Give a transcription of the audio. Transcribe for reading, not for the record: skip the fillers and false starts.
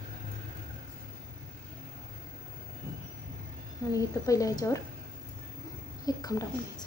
आणि इथं पहिल्या ह्याच्यावर एक खांब टाकून घ्यायचा.